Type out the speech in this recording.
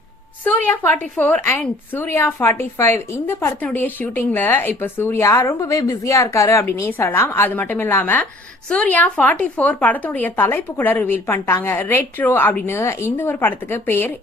Suriya 44 and Suriya 45 இந்த படத்தினுடைய ஷூட்டிங்ல இப்ப சூர்யா ரொம்பவே பிஸியா இருக்காரு அப்படின்னே சொல்லலாம். அது மட்டும் இல்லாம சூர்யா 44 படத்தினுடைய தலைப்பு கூட ரிவீல் பண்ணிட்டாங்க. ரெட்ரோ அப்படின்னு இந்த ஒரு படத்துக்கு பேர்.